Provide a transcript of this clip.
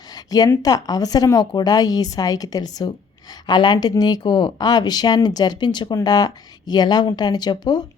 ఎంత అవసరమో కూడా ఈ సాయికి తెలుసు. అలాంటిది నీకు ఆ విషయాన్ని జరిపించకుండా ఎలా ఉంటాను చెప్పు.